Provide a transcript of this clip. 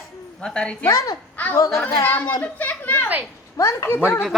म्हातारीच्या. म्हण गोगल गाय अमोल. म्हण की. म्हण की.